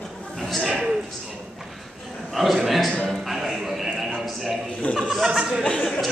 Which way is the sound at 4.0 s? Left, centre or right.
Centre.